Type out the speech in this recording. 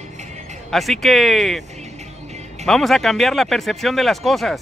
Así que vamos a cambiar la percepción de las cosas.